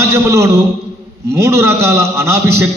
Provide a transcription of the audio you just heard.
సమాజంలోను మూడు రకాల అనాభిషక్తులు.